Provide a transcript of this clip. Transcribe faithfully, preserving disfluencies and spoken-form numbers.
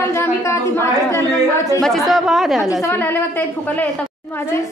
जामी का थी माचिस। माचिसवा बहा दे। माचिसवा ले ले ते फुकले तब। माचिस।